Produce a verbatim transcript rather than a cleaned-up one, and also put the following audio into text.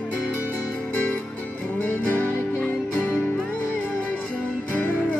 When I can't keep my eyes on her.